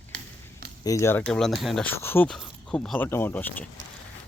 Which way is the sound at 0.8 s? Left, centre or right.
Centre.